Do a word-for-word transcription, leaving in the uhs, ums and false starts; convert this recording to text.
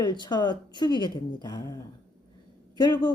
쳐 죽이게 됩니다. 결국.